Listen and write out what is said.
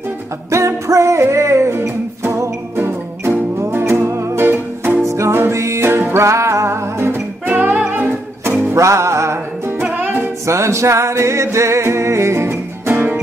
I've been praying for. It's gonna be a bright, bright, bright, sunshiny day.